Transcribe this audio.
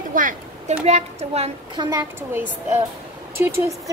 One, direct one connect with 2 to